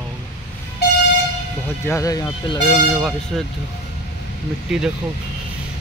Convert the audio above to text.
बहुत ज़्यादा यहाँ पे लग रहा है मुझे बारिश। मिट्टी देखो।